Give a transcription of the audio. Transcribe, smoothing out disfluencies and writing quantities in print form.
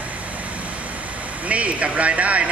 หนี้กับรายได้